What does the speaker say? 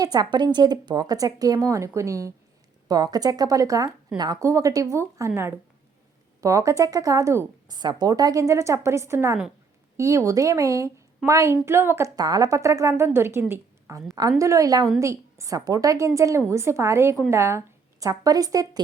చప్పరించేది పోకచెక్కేమో అనుకుని, పోకచెక్క పలుక నాకు ఒకటివ్వు అన్నాడు. పోకచెక్క కాదు, సపోటా గింజలు చప్పరిస్తున్నాను. ఈ ఉదయమే మా ఇంట్లో ఒక తాళపత్ర గ్రంథం దొరికింది. అందులో ఇలా ఉంది, సపోటా గింజల్ని ఊసి పారేయకుండా చప్పరిస్తే.